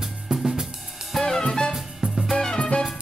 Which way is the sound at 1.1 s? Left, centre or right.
Centre.